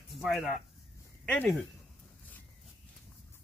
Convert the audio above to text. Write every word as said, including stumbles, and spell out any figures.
To buy that. Anywho.